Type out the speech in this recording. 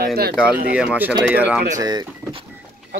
निकाल दिया माशाल्लाह ये आराम से।